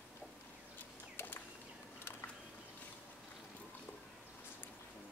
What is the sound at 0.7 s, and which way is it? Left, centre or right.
Bird flight, left.